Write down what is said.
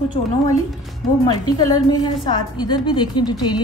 चोनों वाली वो multi colour में है, साथ इधर भी देखें डिटेलिंग।